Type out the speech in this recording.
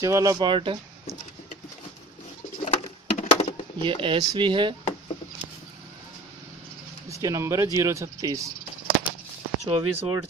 ये वाला पार्ट है, ये SV है, इसके नंबर है 036, 24 वोल्ट।